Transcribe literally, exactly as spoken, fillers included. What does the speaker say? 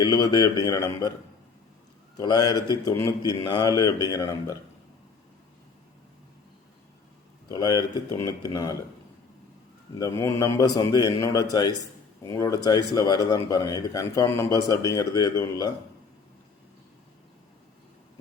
எழுபது அப்படிங்கிற நம்பர், தொள்ளாயிரத்தி தொண்ணூற்றி நாலு அப்படிங்கிற நம்பர், தொள்ளாயிரத்தி தொண்ணூற்றி நாலு. இந்த மூணு நம்பர்ஸ் வந்து என்னோட சாய்ஸ். உங்களோட சாய்ஸில் வருதான்னு பாருங்கள். இது கன்ஃபார்ம் நம்பர்ஸ் அப்படிங்கிறது எதுவும் இல்லை.